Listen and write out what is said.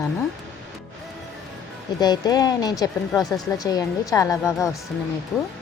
ఇదైతే నేను చెప్పిన ప్రాసెస్లో చేయండి, చాలా బాగా వస్తుంది మీకు.